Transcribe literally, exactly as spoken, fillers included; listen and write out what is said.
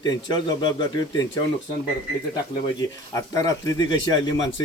त्यांच्यावर जबाबदारी, त्यांच्यावर नुकसान भरपाईचं टाकलं पाहिजे. आत्ता रात्री ती कशी आली माणसं.